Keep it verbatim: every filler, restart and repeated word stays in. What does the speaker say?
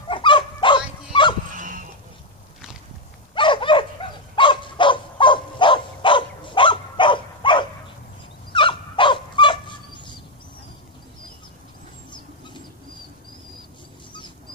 (no speech)